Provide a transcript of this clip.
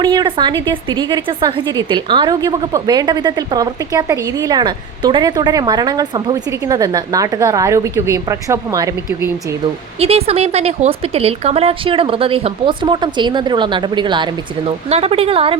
ന്യൂമോണിയയുടെ സാന്നിധ്യം സ്ഥിരീകരിച്ച സാഹചര്യത്തിൽ ആരോഗ്യവകുപ്പ് വേണ്ട വിധത്തിൽ പ്രവർത്തിക്കാത്ത രീതിയിലാണ് തുടരെ തുടരെ മരണങ്ങൾ സംഭവിച്ചിരിക്കുന്നതെന്ന് നാട്ടുകാർ ആരോപിക്കുകയും പ്രക്ഷോഭം ആരംഭിക്കുകയും ചെയ്തു. ഇതേസമയം തന്നെ ഹോസ്പിറ്റലിൽ കമലാക്ഷിയുടെ മൃതദേഹം പോസ്റ്റ്മോർട്ടം ചെയ്യുന്നതിനുള്ള നടപടികൾ ആരംഭിച്ചിരുന്നു. നടപടികൾ.